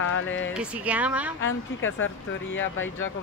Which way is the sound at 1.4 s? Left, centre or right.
Left.